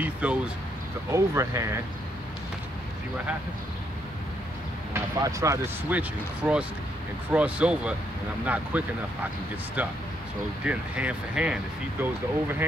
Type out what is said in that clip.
He throws the overhand. See what happens? Now, if I try to switch and cross over and I'm not quick enough, I can get stuck. So again, hand for hand. If he throws the overhand,